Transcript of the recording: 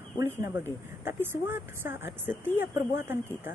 Ulihna bage. Tapi suatu saat setiap perbuatan kita,